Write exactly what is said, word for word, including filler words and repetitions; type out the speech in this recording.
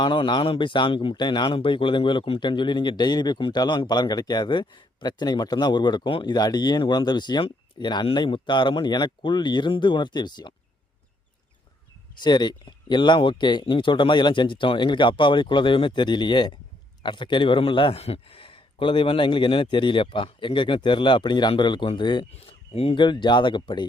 நானும் நானும் போய் சாமி கும்பிட்டேன், நானும் போய் குலதெய்வம் கோயிலை கும்பிட்டேன்னு சொல்லி நீங்கள் டெய்லி போய் கும்பிட்டாலும் அங்கே பலன் கிடைக்காது. பிரச்சனைக்கு மட்டும்தான் உருவெடுக்கும். இது அடியேன் உணர்ந்த விஷயம், என் அன்னை முத்தாரம்மன் எனக்குள் இருந்து உணர்த்திய விஷயம். சரி, எல்லாம் ஓகே, நீங்கள் சொல்கிற மாதிரி எல்லாம் செஞ்சிட்டோம், எங்களுக்கு அப்பா வழி குலதெய்வமே தெரியலையே. அடுத்த கேள்வி வரும்ல, குலதெய்வம்னா எங்களுக்கு என்னென்னு தெரியலையப்பா, எங்கே இருக்குன்னு தெரில அப்படிங்கிற அன்பர்களுக்கு வந்து உங்கள் ஜாதகப்படி.